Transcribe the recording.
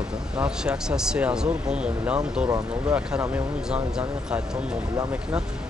Нархш 103 000, бо муомилаам дорад. Номро акара мемонем, занг занед, қайтон муомила мекунад.